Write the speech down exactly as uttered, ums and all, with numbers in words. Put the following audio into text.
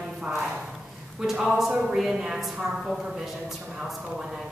Ninety-five, which also reenacts harmful provisions from House Bill one ninety.